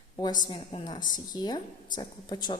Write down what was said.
Ось він у нас є. Це ковпачок.